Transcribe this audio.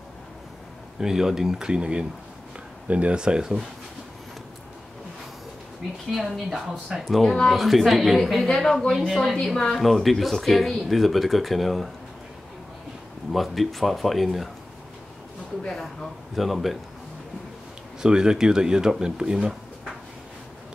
Maybe you all didn't clean again. Then the other side also. We clean only the outside. No, must clean deep in. We dare not going so deep ma. No, deep is okay. Scary. This is a vertical canal. Must deep far, far in. Yeah. Not too bad lah, huh? This one not bad. So we just give the ear drop and put in.